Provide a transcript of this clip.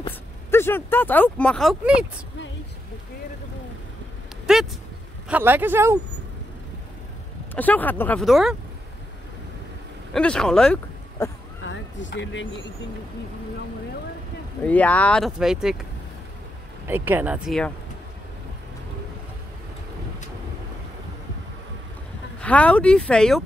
Dus dat ook mag ook niet. Nee, ze blokkeren de boel. Dit gaat lekker zo. En zo gaat het nog even door. En dat is gewoon leuk. Ah, het is, ik denk dat hier van de zomer heel erg is. Ja, dat weet ik. Ik ken het hier. Hou die vee op.